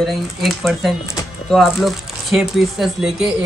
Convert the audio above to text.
रही 1%, तो आप लोग 6 पीसेस लेके।